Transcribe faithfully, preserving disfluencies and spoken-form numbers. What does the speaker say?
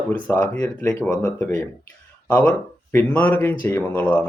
ഒരു സാഹചര്യത്തിലേക്ക് വന്നെത്തുകയും അവർ പിന്മാറുകയും ചെയ്യുമെന്നുള്ളതാണ്.